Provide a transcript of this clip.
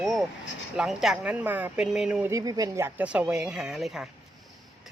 หลังจากนั้นมาเป็นเมนูที่พี่เพนอยากจะแสวงหาเลยค่ะ